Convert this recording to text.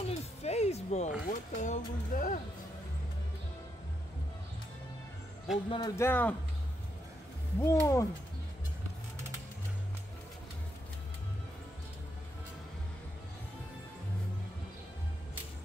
On his face, bro. What the hell was that? Both men are down. One.